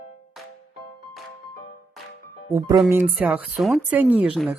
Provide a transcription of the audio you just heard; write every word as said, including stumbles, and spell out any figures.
У промінцях сонця ніжних.